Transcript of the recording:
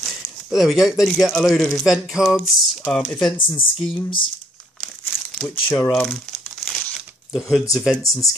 But there we go. Then you get a load of event cards, events and schemes, which are the Hood's events and schemes.